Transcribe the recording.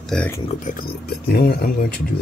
That can go back a little bit. You know what? I'm going to do